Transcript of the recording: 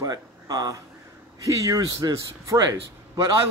But he used this phrase. But I